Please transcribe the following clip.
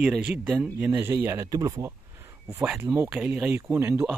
جدا لأنها جاية على double voie وفي واحد الموقع اللي غيكون عنده.